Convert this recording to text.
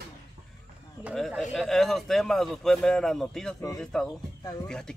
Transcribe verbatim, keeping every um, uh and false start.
Eh, eh, esos temas los pueden ver en las noticias, pero sí está duro. Está duro. Fíjate.